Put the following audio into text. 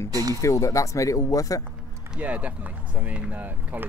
Do you feel that that's made it all worth it? Yeah, definitely. So I mean, college.